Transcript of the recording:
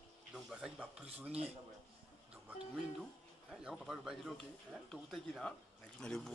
Donc bazalaki baprisonnier, donc bato mwindu. Yango papa alobaki, donc tokutaki na.